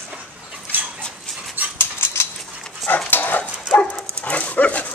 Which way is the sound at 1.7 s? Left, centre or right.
Left.